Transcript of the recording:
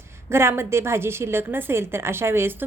घरामध्ये भाजी शिल्लक नसेल तर अशा वेळेस.